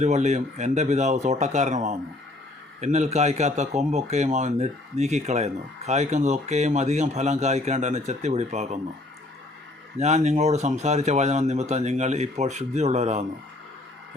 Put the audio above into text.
വള്ളിയും എന്റെ പിതാവ് തോട്ടക്കാരനുമാകുന്നു. എന്നിൽ കായ്ക്കാത്ത കൊമ്പൊക്കെയും അവൻ നീക്കിക്കളയുന്നു. കായ്ക്കുന്നതൊക്കെയും അധികം ഫലം കായ്ക്കേണ്ടതിന് ചെത്തിവെടിപ്പാക്കുന്നു. ഞാൻ നിങ്ങളോട് സംസാരിച്ച വചനം നിമിത്തം നിങ്ങൾ ഇപ്പോൾ ശുദ്ധിയുള്ളവരാകുന്നു.